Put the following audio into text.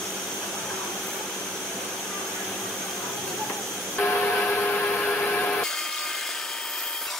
(no speech)